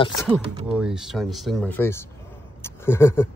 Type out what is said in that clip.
Oh, he's trying to sting my face.